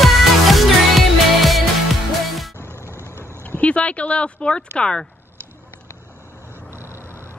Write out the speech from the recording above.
He's like a little sports car.